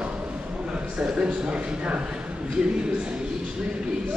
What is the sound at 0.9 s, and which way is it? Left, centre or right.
Speech, right.